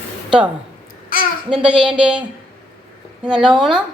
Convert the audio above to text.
കേട്ടോ. ഇനി എന്താ ചെയ്യണ്ടേ? ഇനി നല്ലോണം.